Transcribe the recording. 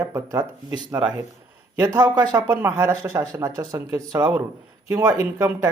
पत्रात दिसणार आहेत. यथावकाश आपण महाराष्ट्र शासनाच्या संकेतस्थळावरून किंवा इन्कम टॅक्स.